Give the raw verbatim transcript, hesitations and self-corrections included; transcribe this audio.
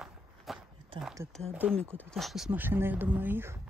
И там вот это домик, вот это что с машиной, я думаю, их.